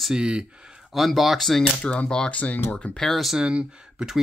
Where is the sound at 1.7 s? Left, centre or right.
Left.